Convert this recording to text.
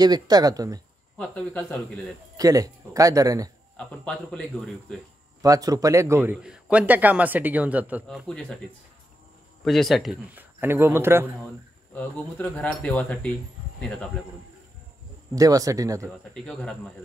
ते विकता का तुम्ही? हो, आता विकायला चालू केलेले आहेत. केले. काय दराने? आपण 5 रुपयाला एक गौरी विकतोय. 5 रुपयाला एक गौरी. कोणत्या कामासाठी घेऊन जातात? पूजेसाठीच. पूजेसाठी. आणि गोमूत्र? गोमूत्र घरात देवासाठी नेतात आपल्याकडून. देवासाठी नेतात. देवासाठी किंवा घरात.